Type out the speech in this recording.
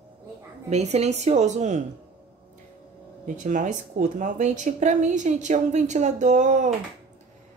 Bem silencioso um. A gente mal escuta, mas o ventinho pra mim, gente, é um ventilador.